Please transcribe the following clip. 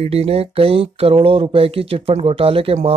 ED ने कई करोड़ों रुपए की चिटफंड घोटाले के।